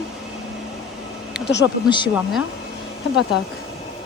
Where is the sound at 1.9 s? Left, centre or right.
Centre.